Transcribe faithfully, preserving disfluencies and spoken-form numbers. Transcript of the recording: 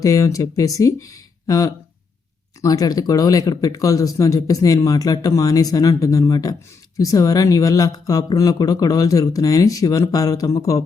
అని చెప్పేసి మాట్లాడితే గొడవలు ఎక్కడ పెట్టుకోవాల్సి వస్తుందని చెప్పేసి నేను మాట్లాడటం మానేశాను అంటుందన్నమాట. చూసావారా, నీ వల్ల అక్క కాపురంలో కూడా గొడవలు జరుగుతున్నాయని శివను పార్వతమ్మ కోపం.